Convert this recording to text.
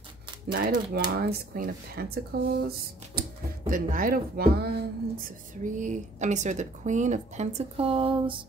Knight of Wands, Queen of Pentacles. The Knight of Wands, the Queen of Pentacles.